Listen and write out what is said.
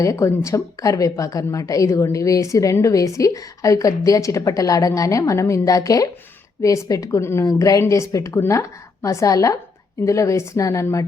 కొంచెం కరివేపాకు అనమాట. ఇదిగోండి వేసి రెండు వేసి అవి కొద్దిగా చిటపటలాడంగానే మనం ఇందాకే వేసి పెట్టుకున్న గ్రైండ్ చేసి పెట్టుకున్న మసాలా ఇందులో వేస్తున్నాను అనమాట.